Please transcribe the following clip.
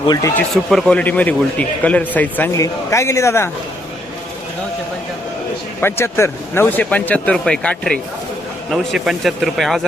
गोल्टीची super क्वालिटीमध्ये गोल्टी, colour size चांगली. काय गेली दादा? 75, 975 रुपये. काठरे 975 रुपये. हजार.